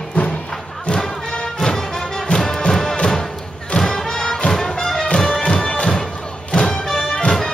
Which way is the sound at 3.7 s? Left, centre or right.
Centre.